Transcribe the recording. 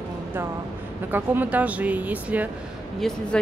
Да. На каком этаже, если